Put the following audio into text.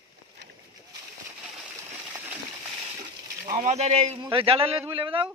আমাদের এই জালটা তুমি লেবে দাও।